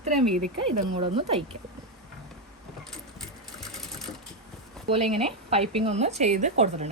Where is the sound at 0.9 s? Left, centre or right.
Centre.